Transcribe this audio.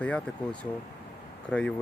Стояти коло цього краєвиду.